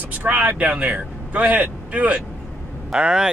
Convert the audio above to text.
Subscribe down there. Go ahead, do it. All right.